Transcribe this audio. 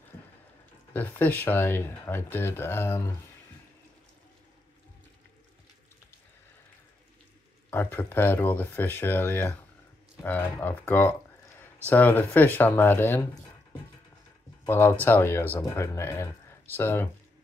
The fish I did, I prepared all the fish earlier. I've got, so the fish I'm adding, well, I'll tell you as I'm putting it in. So